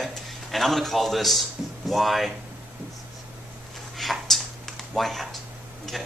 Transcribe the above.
And I'm going to call this y hat. Y hat. Okay?